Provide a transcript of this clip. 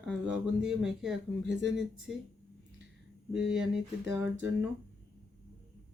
লবণ দিয়ে মেখে এখন ভেজে নিচ্ছি বিরিয়ানিতে দেওয়ার জন্য।